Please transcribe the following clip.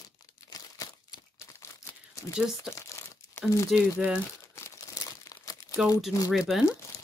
I'll just undo the golden ribbon.